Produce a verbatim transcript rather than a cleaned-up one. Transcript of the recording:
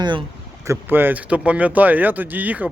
Капець, хто пам'ятає, я тоді їхав.